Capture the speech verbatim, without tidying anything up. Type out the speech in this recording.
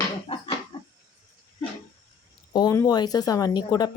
Own voices అవన్నీ కూడా.